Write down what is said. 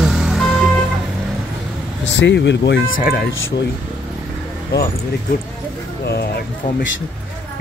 You see, we'll go inside. I'll show you. Oh, very good information.